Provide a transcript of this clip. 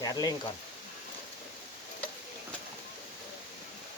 ก๊สเร่งก่อน